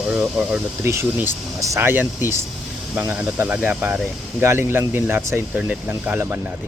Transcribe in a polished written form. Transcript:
Or nutritionist, mga scientist, mga ano talaga, pare. Galing lang din lahat sa internet ng kaalaman natin.